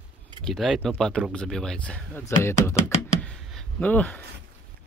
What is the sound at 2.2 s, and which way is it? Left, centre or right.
Speech, left.